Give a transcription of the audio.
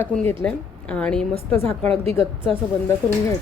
टाकून घेतलं आहे आणि मस्त झाकण अगदी गच्च असं बंद करून घ्यायचं.